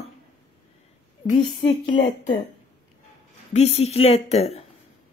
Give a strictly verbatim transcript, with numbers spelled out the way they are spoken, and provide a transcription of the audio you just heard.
Bicyclette, bicyclette.